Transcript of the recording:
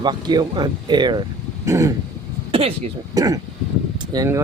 Vacuum and air. Excuse me. Yan.